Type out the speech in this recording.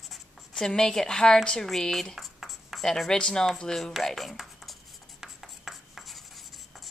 to make it hard to read that original blue writing.